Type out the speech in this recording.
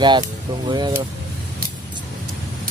Lihat tunggulnya tuh.